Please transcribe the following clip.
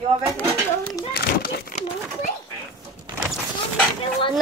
Yo a veces.